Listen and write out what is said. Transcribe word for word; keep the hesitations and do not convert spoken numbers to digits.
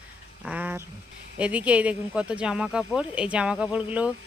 আর এদিকে এই দেখুন কত জামা কাপড়, এই জামা কাপড়গুলো।